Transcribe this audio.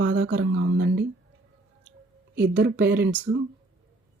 బాధాకరంగా ఉందండి. ఇద్దరు పేరెంట్స్.